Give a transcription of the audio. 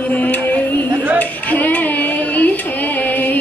Hey, hey.